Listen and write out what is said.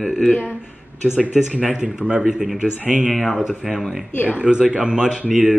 Just like disconnecting from everything and just hanging out with the family. Yeah. It was like a much needed